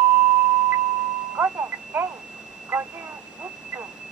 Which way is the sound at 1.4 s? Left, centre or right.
Right.